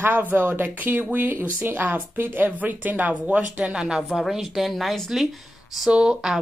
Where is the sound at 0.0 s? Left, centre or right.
Right; by 5.3 s centre.